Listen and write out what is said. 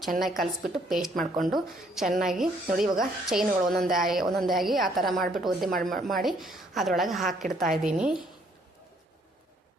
ಚೆನ್ನಾಗಿ ಕಲಿಸ್ಬಿಟ್ಟು ಪೇಸ್ಟ್ ಮಾಡಿಕೊಂಡು ಚೆನ್ನಾಗಿ ನೋಡಿ, ಇವಾಗ ಚೈನ್ಗಳು ಒಂದೊಂದೇ ಒಂದೊಂದೇ ಆಗಿ ಆ ಥರ ಮಾಡಿಬಿಟ್ಟು ಒದ್ದೆ ಮಾಡಿ ಮಾಡಿ ಅದರೊಳಗೆ ಹಾಕಿಡ್ತಾ ಇದ್ದೀನಿ.